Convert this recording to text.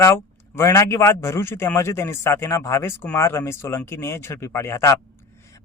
રાવ, વૈણાગીવાદ, ભરૂચ તેમજ તેની સાથેના ભાવેશ કુમાર રમેશ સોલંકીને ઝડપી પાડ્યા હતા.